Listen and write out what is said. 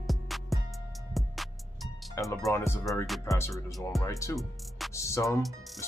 And LeBron is a very good passer in his own right too. Some,